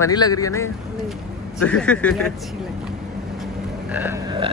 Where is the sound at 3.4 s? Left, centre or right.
Centre.